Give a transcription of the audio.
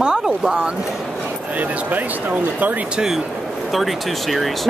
Modeled on? It is based on the 32 series.